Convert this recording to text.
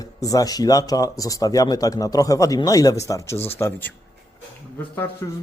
Zasilacza zostawiamy tak na trochę. Wadim, na ile wystarczy zostawić? Wystarczy.